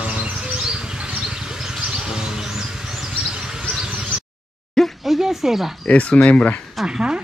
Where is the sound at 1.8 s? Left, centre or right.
Centre.